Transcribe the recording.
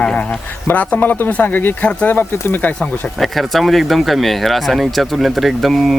बरं, आता मला तुम्ही सांगा की खर्चाच्या बाबतीत तुम्ही काय सांगू शकता? नाही, खर्चामध्ये एकदम कमी आहे. रासायनिकच्या तुलनेत तर एकदम.